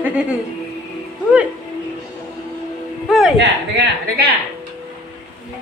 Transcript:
Uy! Uy! Halika, halika, halika.